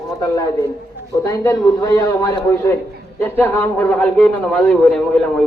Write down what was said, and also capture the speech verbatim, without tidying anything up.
আল্লাহ দিন। ও তাই তাই বুধ ভাইয়া আমারে কইছেন, একটা কাম করবা, কালকে নমাজ হইব না। আমি কইলাম।